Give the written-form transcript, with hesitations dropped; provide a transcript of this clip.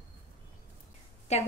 त्या.